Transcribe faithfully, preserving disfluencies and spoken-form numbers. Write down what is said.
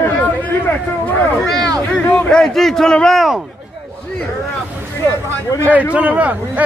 Hey, D, turn around. Hey, turn around. Hey.